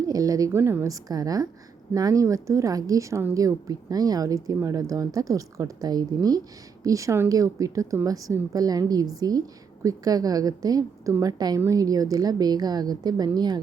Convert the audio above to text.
ಎಲ್ಲರಿಗೂ ನಮಸ್ಕಾರ. ನಾನಿವತ್ತು ರಾಗಿ ಶಾವಿಗೆ ಉಪ್ಪಿಟ್ಟನ್ನ ಯಾವ ರೀತಿ ಮಾಡೋದು ಅಂತ ತೋರಿಸ್ಕೊಡ್ತಾ ಇದ್ದೀನಿ. ಈ ಶಾವಿಗೆ ಉಪ್ಪಿಟ್ಟು ತುಂಬ simple and easy, ಕ್ವಿಕ್ಕಾಗಿ ಆಗುತ್ತೆ, ತುಂಬ ಟೈಮು ಹಿಡಿಯೋದಿಲ್ಲ, ಬೇಗ ಆಗುತ್ತೆ. ಬನ್ನಿ.